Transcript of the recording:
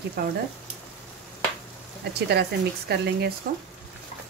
की पाउडर अच्छी तरह से मिक्स कर लेंगे इसको।